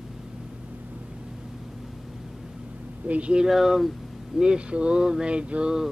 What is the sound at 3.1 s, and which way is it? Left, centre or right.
Speech, right.